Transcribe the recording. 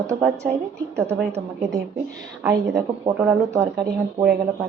যতবার চাইবে ঠিক ততবারই তোমাকে দেবে। আর এই যে দেখো পটল আলুর তরকারি এখন পড়ে গেল।